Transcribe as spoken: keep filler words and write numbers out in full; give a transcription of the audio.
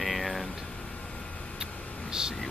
And let me see.